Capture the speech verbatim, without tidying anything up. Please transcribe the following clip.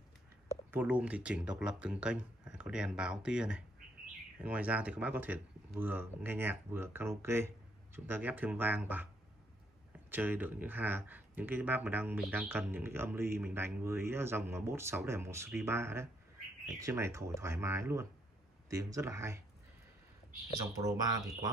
Volume thì chỉnh độc lập từng kênh, có đèn báo tia này. Ngoài ra thì các bác có thể vừa nghe nhạc vừa karaoke, chúng ta ghép thêm vang vào, chơi được những hà những cái bác mà đang mình đang cần những cái âm ly mình đánh với dòng Bose sáu không một Series ba đấy. Chiếc này thổi thoải mái luôn, tiếng rất là hay. Dòng Pro ba thì quá.